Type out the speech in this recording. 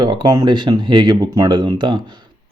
Accommodation ಹೇಗೆ book ಮಾಡೋದು ಅಂತ.